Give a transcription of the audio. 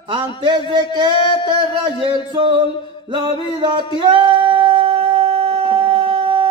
Antes de que te raye el sol, la vida tiene.